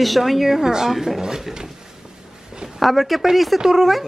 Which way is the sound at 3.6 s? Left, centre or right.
Centre.